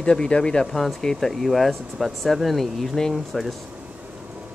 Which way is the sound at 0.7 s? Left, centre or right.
Centre.